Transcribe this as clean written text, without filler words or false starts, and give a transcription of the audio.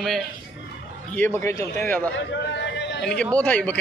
में ये बकरे चलते हैं ज़्यादा, यानी कि बहुत हाई बकरे।